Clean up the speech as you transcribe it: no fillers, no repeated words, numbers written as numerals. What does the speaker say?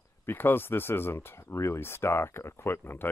Because this isn't really stock equipment, I